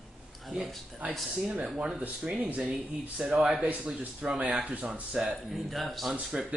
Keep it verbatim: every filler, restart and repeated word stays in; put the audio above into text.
I Yeah, loved that. I'd seen him at one of the screenings, and he, he said, "Oh, I basically just throw my actors on set, and And he does. Unscripted.